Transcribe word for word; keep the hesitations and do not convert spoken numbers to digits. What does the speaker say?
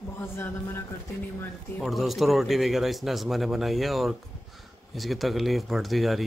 बहुत ज़्यादा मना करती, नहीं मानती। और दोस्तों रोटी वगैरह इसने अस्मा ने बनाई है और इसकी तकलीफ़ बढ़ती जा रही है।